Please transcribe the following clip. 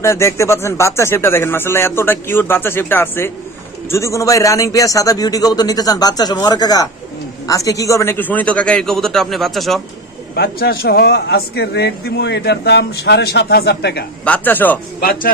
আপনারা দেখতে পাচ্ছেন বাচ্চা শেপটা দেখেন মাশাআল্লাহ, এতটা কিউট বাচ্চা শেপটা আসছে। যদি কোনো ভাই রানিং পেয়ার সাদা বিউটি কবুতর নিতে চান বাচ্চা সহ, মোবারক কাকা আজকে কি করবেন একটু শুনি তো কাকা, এই কবুতরটা আপনি বাচ্চা সহ? বাচ্চা সহ আজকে রেট দিব, এটার দাম ৭,৫০০ টাকা। বাচ্চা সহ? বাচ্চা।